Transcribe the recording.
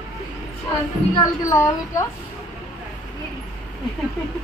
कहाँ से निकाल के लाया बेटा?